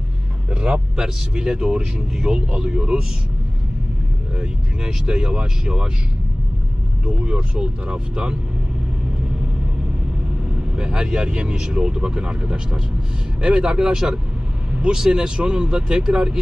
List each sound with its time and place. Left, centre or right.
0.5 s speech: right
4.4 s speech: centre
7.1 s speech: centre
10.8 s speech: centre